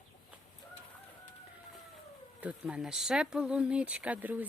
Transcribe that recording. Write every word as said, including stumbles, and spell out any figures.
Тут в мене ще полуничка, друзі.